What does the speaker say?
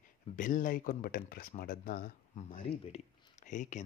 Bell icon button press ಮಾಡೋದನ್ನ ಮರಿಬೇಡಿ. ಏಕೆ?